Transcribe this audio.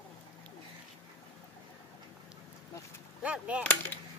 Nah, be.